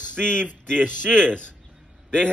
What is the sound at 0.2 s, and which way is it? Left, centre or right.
Speech, left.